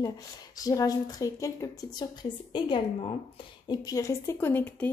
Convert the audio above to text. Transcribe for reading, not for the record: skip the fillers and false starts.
J'y rajouterai quelques petites surprises également. Et puis restez connectés.